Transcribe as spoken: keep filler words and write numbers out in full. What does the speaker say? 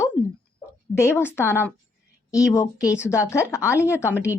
దేవస్థానం EO K Sudhakar, ఆలయ committee.